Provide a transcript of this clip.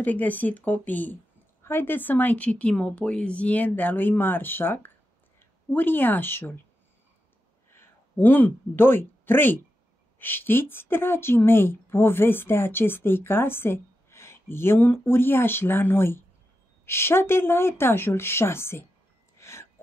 Regăsit, copii! Haideți să mai citim o poezie de-a lui Marșac, Uriașul. 1, 2, 3! Știți, dragii mei, povestea acestei case? E un uriaș la noi, șade la etajul 6.